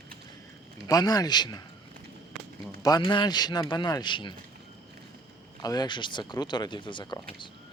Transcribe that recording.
Банальщина. Банальщина, банальщина. Але як же ж це круто радіти за когось.